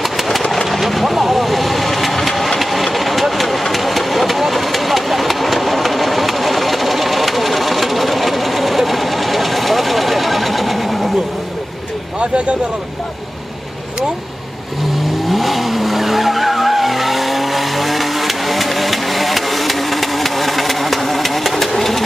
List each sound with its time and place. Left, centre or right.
0.0 s engine: centre
0.7 s vehicle: centre
2.9 s engine: centre
12.2 s vehicle: right
15.2 s vehicle: centre